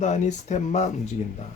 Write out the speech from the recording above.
단위 스텝만 움직인다.